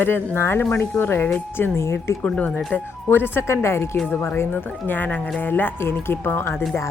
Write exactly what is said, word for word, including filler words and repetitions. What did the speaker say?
ഒരു നാല് മണിക്കൂർ ഇഴച്ച് നീട്ടിക്കൊണ്ട് വന്നിട്ട് ഒരു സെക്കൻഡായിരിക്കും ഇത് പറയുന്നത്. ഞാൻ അങ്ങനെയല്ല, എനിക്കിപ്പോൾ അതിന്റെ.